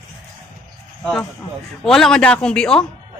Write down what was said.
Ah, Wala man da akong BO.